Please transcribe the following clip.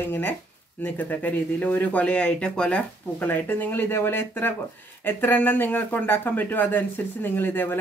ഇങ്ങനെ നിൽക്കത്തക്ക രീതിയിൽ ഒരു കൊലയായിട്ട്, കൊല പൂക്കളായിട്ട് നിങ്ങൾ ഇതേപോലെ എത്ര എണ്ണം നിങ്ങൾക്ക് ഉണ്ടാക്കാൻ പറ്റുമോ അതനുസരിച്ച് നിങ്ങൾ ഇതേപോലെ.